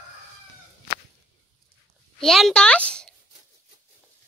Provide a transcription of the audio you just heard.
Yantos.